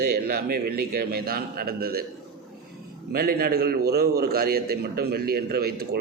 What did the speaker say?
எல்லாமே வெள்ளிக்கிழமை தான் நடந்தது. மேலை நாடுகளில் ஒரே ஒரு காரியத்தை மட்டும் வெள்ளி என்று வைத்துக்.